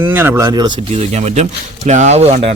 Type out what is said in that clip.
ഇങ്ങനെ പ്ലാന്റുകൾ സെറ്റ് ചെയ്ത് വയ്ക്കാൻ പറ്റും. പ്ലാവ് കണ്ട.